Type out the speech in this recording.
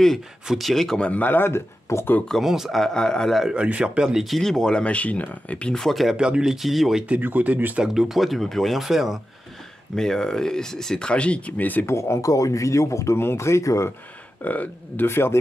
Faut tirer comme un malade pour que commence à lui faire perdre l'équilibre, la machine. Et puis une fois qu'elle a perdu l'équilibre et que tu es du côté du stack de poids, tu peux plus rien faire, hein. Mais c'est tragique. Mais c'est pour encore une vidéo pour te montrer que de faire des